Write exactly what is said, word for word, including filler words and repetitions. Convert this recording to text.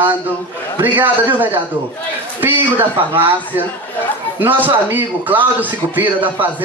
Obrigado, viu, vereador? Pingo da Farmácia, nosso amigo Cláudio Sicupira da Fazenda.